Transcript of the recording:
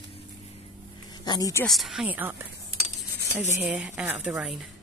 And you just hang it up over here out of the rain.